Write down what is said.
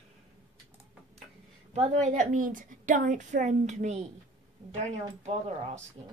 By the way, that means don't friend me. Don't even bother asking.